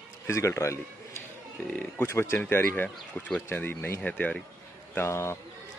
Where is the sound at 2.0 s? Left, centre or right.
Left.